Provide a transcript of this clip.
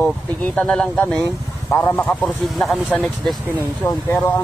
Tikita na lang kami para makaproceed na kami sa next destination. Pero ang